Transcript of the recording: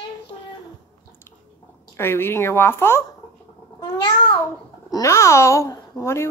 Are you eating your waffle? No. No. What are you